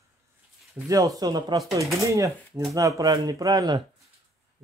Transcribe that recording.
Сделал все на простой глине. Не знаю, правильно, неправильно.